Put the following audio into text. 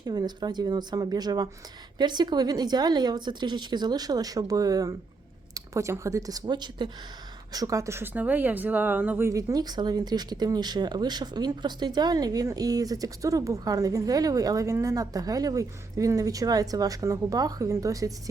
Насправді він от саме біжево-персиковий, він ідеальний, я оце трішечки залишила, щоб потім ходити свотчити, шукати щось нове. Я взяла новий від NYX, але він трішки темніше вийшов. Він просто ідеальний, він і за текстурою був гарний, він гелєвий, але він не надто гелєвий, він не відчувається важко на губах, він досить.